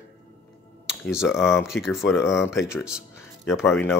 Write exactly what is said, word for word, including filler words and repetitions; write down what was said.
He's a um, kicker for the um, Patriots. Y'all probably know.